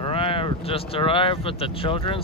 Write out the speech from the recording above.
Alright, just arrived at the children's